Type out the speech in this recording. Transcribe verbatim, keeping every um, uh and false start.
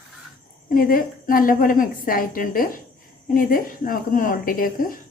ഇനി ഇത് നല്ലപോലെ മിക്സ് ആയിട്ടുണ്ട്. ഇനി ഇത് നമുക്ക് മോൾഡിലേക്ക്.